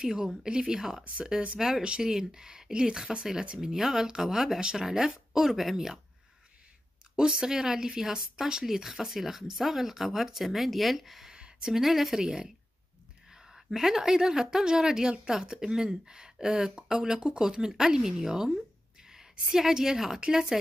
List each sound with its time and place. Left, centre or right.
0.0 s a woman's voice: centre
7.2 s speech: centre
11.3 s a sound: right
11.7 s speech: centre
12.2 s a woman's voice: right
13.3 s a woman's voice: centre